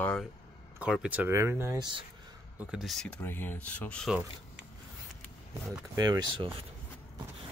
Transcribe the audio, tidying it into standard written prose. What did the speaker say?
Carpets are very nice. Look at the seat right here, it's so soft, like very soft.